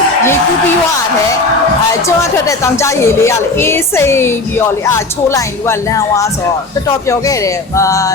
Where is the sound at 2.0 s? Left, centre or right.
Centre.